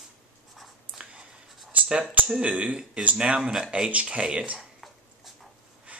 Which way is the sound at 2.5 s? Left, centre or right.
Right.